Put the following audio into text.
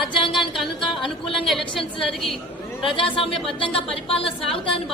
రాజ్యాంగానికి అనుకూలంగా ఎలక్షన్స్ జరిగి ప్రజాస్వామ్యబద్ధంగా పరిపాలన సాగుతాయని.